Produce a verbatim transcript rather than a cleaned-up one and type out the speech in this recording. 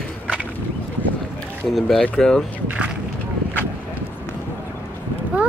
In the background.